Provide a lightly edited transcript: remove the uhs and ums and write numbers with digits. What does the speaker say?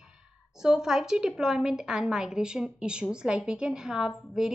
So 5G deployment and migration issues, like we can have